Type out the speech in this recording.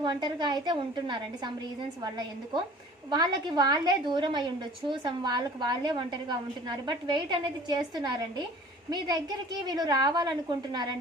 ఒంటరిగా అయితే ఉంటున్నారండి. సమ్ రీజన్స్ వల్ల ఎందుకో వాళ్ళకి వాళ్ళే దూరం అయి ఉండొచ్చు, సమ్ వాళ్ళకి వాళ్ళే ఒంటరిగా ఉంటున్నారు. బట్ వెయిట్ అనేది చేస్తున్నారండి. మీ దగ్గరికి వీళ్ళు రావాలనుకుంటున్నారండి.